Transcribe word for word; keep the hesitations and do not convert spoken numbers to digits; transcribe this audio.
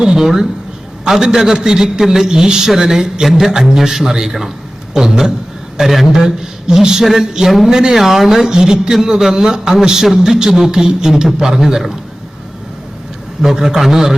നോക്കുമ്പോൾ അതിന്റെ അകത്തിരിക്കുന്ന ഈശ്വരനെ എന്റെ അന്വേഷണം അറിയിക്കണം. ഒന്ന്. രണ്ട്, ഈശ്വരൻ എങ്ങനെയാണ് ഇരിക്കുന്നതെന്ന് അങ്ങ് ശ്രദ്ധിച്ചു നോക്കി എനിക്ക് പറഞ്ഞു തരണം. ഡോക്ടറെ കണ്ണു നിറഞ്ഞു.